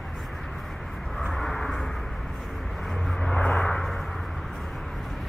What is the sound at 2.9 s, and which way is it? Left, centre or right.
Vehicle, centre.